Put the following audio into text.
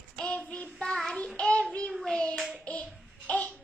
Everybody everywhere. Eh, eh.